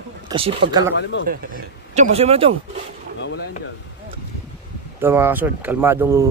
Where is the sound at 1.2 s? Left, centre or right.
Right.